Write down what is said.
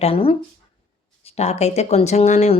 Stock అయితే కొంచెంగానే.